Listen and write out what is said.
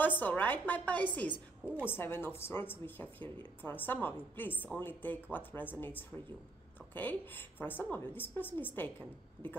Also, right, my Pisces? Ooh, Seven of Swords we have here. For some of you, please only take what resonates for you, okay? For some of you, this person is taken because